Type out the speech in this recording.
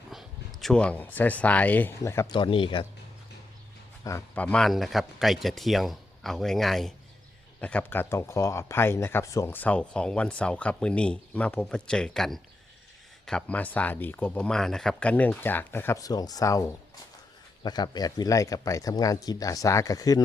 ช่วงสายๆนะครับ ตอนนี้ก็ประมาณนะครับใกล้จะเที่ยงเอาง่ายๆนะครับก็ต้องขออภัยนะครับช่วงเช้าของวันเสาร์ครับมื้อนี้มาพบมาเจอกัน ครับมาสาดีกว่าบ่มานะครับก็เนื่องจากนะครับช่วงเช้า นะครับแอดวิไลก็ไปทำงานจิตอาสาก็ขึ้น